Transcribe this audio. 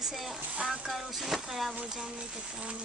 से आँख का रोशनी खराब हो जाने के कारण।